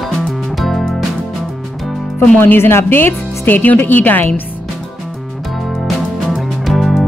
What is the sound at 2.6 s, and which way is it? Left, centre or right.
A woman's voice, left.